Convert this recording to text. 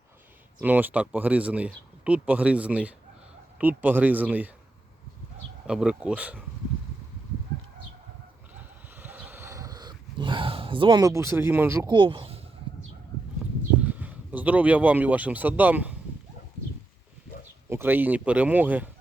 Ну, ось так погризаний. Тут погризаний, тут погризаний абрикос. З вами був Сергій Манжуков. Здоров'я вам і вашим садам. Україні перемоги.